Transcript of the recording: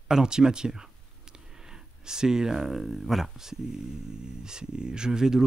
à l'antimatière. Voilà, je vais de